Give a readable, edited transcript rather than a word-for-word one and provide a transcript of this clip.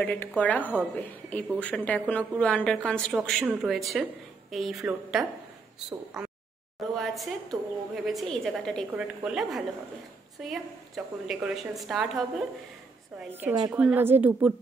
করা হবে। এই পোর্শনটা এখনো পুরো আন্ডার কনস্ট্রাকশন রয়েছে এই ফ্লোরটা। সো আমারও আছে, তো ভেবেছি এই জায়গাটা ডেকোরেট করলে ভালো হবে। সো ইয়া, যখন ডেকোরেশন স্টার্ট হবে, সো এখন বাজে দুপুর।